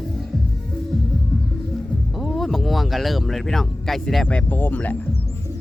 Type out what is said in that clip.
โอ้ย มะม่วงก็เริ่มเลยพี่น้อง ใกล้สิได้ไปโปมแหละ